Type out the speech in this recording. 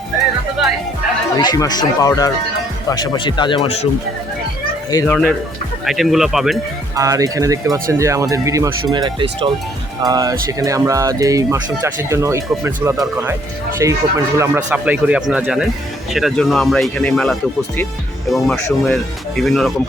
ঋষি mushroom powder, পাশাপাশি তাজা mushroom, এই ধরনের আইটেমগুলো পাবেন। আর এখানে দেখতে পাচ্ছেন যে আমাদের বিডি মাশরুমের একটা স্টল, সেখানে আমরা যেই মাশরুম চাষের জন্য ইকুইপমেন্টসগুলো দরকার হয় সেই ইকুইপমেন্টসগুলো আমরা সাপ্লাই করি, আপনারা জানেন। সেটার জন্য আমরা এখানে মেলাতে উপস্থিত এবং মাশরুমের বিভিন্ন রকম।